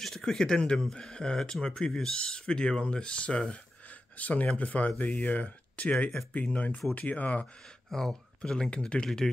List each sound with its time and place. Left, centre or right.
0.0 s speech: centre; by 7.4 s left
7.9 s speech: centre